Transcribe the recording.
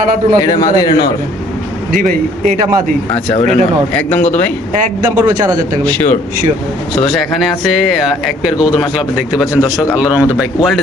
এটা মাদি, এটা নর। জি ভাই, এটা মাদি। আচ্ছা, ওটা নর। একদম কত ভাই? একদম পড়বে 4000 টাকা ভাই। Sure? Sure. So দর্শক, এখানে আছে এক পেয়ার কবুতর, মাশাআল্লাহ আপনি দেখতে পাচ্ছেন দর্শক, আল্লাহর রহমতে ভাই কোয়ালিটি।